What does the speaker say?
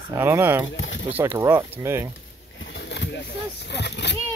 I don't know. Looks like a rock to me.